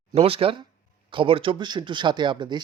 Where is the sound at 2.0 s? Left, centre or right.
Right.